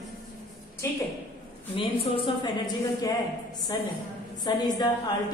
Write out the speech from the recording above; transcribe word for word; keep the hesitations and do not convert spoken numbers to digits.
ठीक है। Main source of energy का क्या है? सन है। Sun is the.